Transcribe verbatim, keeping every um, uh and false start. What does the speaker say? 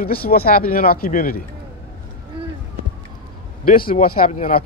This is what's happening in our community. This is what's happening in our